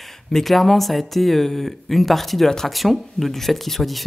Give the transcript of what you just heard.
Mais clairement, ça a été une partie de l'attraction, du fait qu'il soit différent.